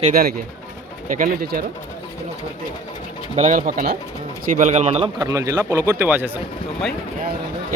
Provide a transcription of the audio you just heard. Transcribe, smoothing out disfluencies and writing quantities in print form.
దానికి ఎక్కడి నుంచి వచ్చారు? బెలగల పక్కన, సి బెళగల్ మండలం, కర్నూలు జిల్లా, పులకుర్తి వాసేస్తారు. 90.